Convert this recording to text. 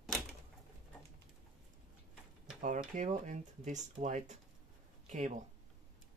The power cable and this white cable.